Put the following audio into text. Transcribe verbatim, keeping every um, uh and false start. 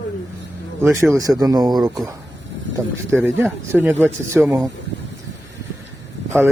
Лишилося до Нового року там чотири дня, сьогодні двадцять сьомого. Але